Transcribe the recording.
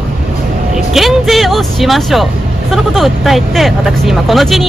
減税をしましょう。そのことを訴えて、私今この地に。